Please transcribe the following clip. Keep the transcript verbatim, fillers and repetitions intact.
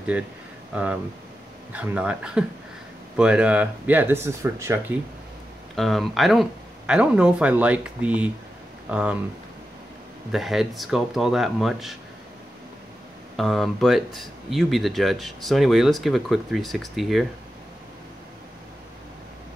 Did. Um, I'm not. But uh, yeah, this is for Chucky. Um, I don't, I don't know if I like the, um, the head sculpt all that much. Um, but you be the judge. So anyway, let's give a quick three sixty here.